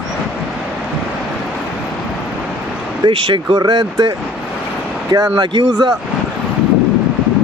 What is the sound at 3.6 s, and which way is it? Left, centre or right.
Speech, right.